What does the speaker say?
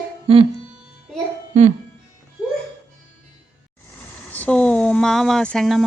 ಹ್ಞೂ ಹ್ಞೂ. ಸೊ ಮಾವ, ಸಣ್ಣ.